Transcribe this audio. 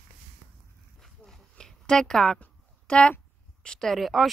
TKT 48.